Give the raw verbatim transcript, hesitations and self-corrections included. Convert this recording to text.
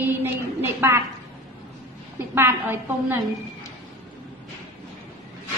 នៃនៃបាតនៃបាតឲ្យពុំហ្នឹង។